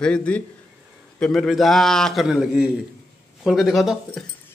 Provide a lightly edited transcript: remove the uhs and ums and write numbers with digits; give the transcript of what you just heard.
भेज दी, पेमेंट भेज आ करने लगी। खोल के दिखा तो।